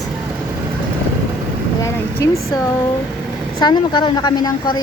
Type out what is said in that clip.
Ayan ang Chinso. Sana magkaroon na kami ng Korean.